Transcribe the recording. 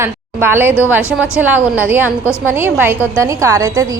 బాగాలేదు, వర్షం వచ్చేలాగా ఉన్నది. అందుకోసమని బైక్ వద్దని కార్ అయితే.